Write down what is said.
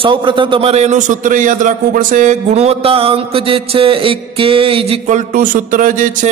સૌપ્રથમ તમારે એનું સૂત્ર યાદ રાખવું પડશે. ગુણવત્તા અંક જે છે એ કે is equal to સૂત્ર જે છે.